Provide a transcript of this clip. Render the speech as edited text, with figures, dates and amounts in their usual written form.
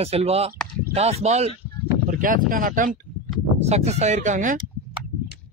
Selva toss பால், ஒரு கேட்ச்க்கான அட்டம் success ஆயிருக்காங்க.